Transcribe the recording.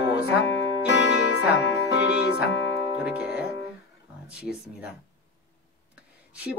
5, 3, 1, 2, 3, 1, 2, 3 이렇게 치겠습니다.